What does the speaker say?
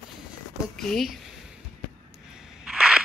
Okay.